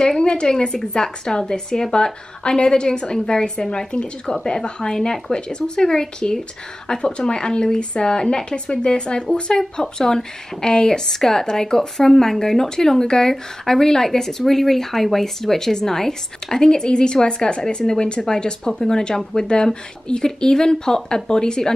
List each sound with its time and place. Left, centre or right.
0.0 s speech: left
9.3 s speech: left